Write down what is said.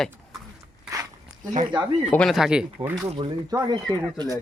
যাবি? ওখানে থাকে। ফোন করে বলে চ, আগে খেয়ে দিয়ে চলে।